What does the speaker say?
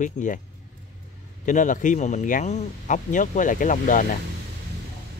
Khuyết như vậy. Cho nên là khi mà mình gắn ốc nhớt với lại cái lông đền nè.